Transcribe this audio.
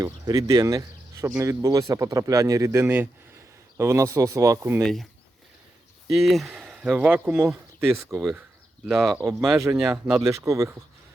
Рідинних, щоб не відбулося потрапляння рідини в насос вакуумний. І вакуумотискових для обмеження надлишкових.